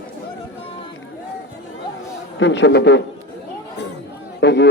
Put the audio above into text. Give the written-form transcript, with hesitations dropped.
3-0-তে এগিয়ে।